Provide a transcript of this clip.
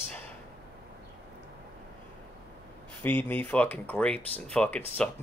Feed me fucking grapes and fucking suck